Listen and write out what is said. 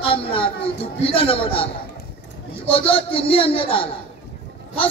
Qabnaa fi dubbiidha nama dhaala. Odoo itti hin niyanne dhaala.